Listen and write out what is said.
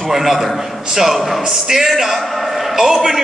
Another. So stand up, open